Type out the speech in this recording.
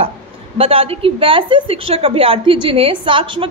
बता दें कि वैसे शिक्षक अभ्यर्थी जिन्हें सक्षम।